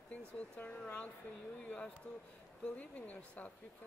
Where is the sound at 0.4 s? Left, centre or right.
Centre.